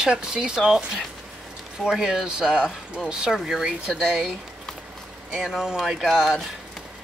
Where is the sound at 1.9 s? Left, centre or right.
Centre.